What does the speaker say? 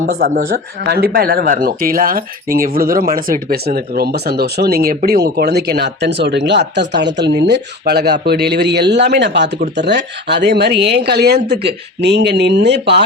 ரொம்ப சந்தோஷம். கண்டிப்பா எல்லாரும் வரணும். ஷீலா, நீங்க இவ்வளவு தூரம் மனசு விட்டு பேசுனதுக்கு ரொம்ப சந்தோஷம். நீங்க எப்படி உங்க குழந்தைக்கு என்ன அத்தைன்னு சொல்றீங்களோ, அத்தை ஸ்தானத்துல நின்று வளகாப்பு, டெலிவரி எல்லாமே நான் பார்த்து கொடுத்துட்றேன். அதே மாதிரி என் கல்யாணத்துக்கு நீங்க நின்று.